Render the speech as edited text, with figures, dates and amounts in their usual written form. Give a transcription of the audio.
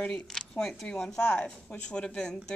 30.315, which would have been